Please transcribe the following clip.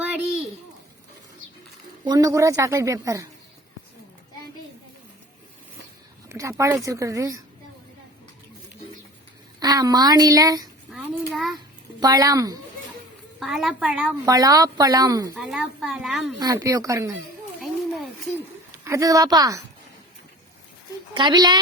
கபடி. ஒன்று கூட chocolate paper. அப்ப டப்பால வச்சிருக்கிறது. மாநில. மாநில. பழம். பழப்பழம். பலாப்பழம். பழப்பழம். போய் உட்காருங்க. அடுத்தது வாப்பா கபில.